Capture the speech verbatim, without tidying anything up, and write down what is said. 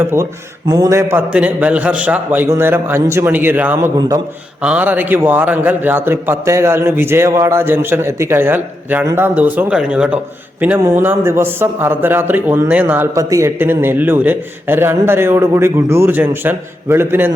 മൂന്ന് പത്തിന് ബൽഹർഷ, വൈകുന്നേരം അഞ്ച് മണിക്ക് രാമഗുണ്ടം, ആറരയ്ക്ക് വാറങ്കൽ, രാത്രി പത്തേകാലിന് വിജയവാഡ ജംഗ്ഷൻ എത്തിക്കഴിഞ്ഞാൽ രണ്ടാം ദിവസവും കഴിഞ്ഞു കേട്ടോ. പിന്നെ മൂന്നാം ദിവസം അർദ്ധരാത്രി ഒന്ന് നാൽപ്പത്തി എട്ടിന് നെല്ലൂര്, രണ്ടരയോടുകൂടി ഗുഡൂർ ജംഗ്ഷൻ, വെളുപ്പിനെ.